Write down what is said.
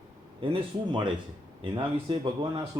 એને શું મળે છે, એના વિશે ભગવાન આ.